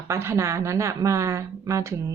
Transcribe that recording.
ปรารถนานั้นอะมาถึง